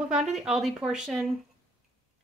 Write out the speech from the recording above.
Move on to the Aldi portion.